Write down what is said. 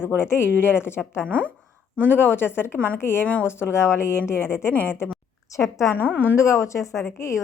కూడా అయితే ఈ వీడియోలో అయితే చెప్తాను. ముందుగా వచ్చేసరికి మనకి ఏమేమి వస్తువులు కావాలి ఏంటి అనేది అయితే నేనైతే చెప్తాను. ముందుగా వచ్చేసరికి ఈ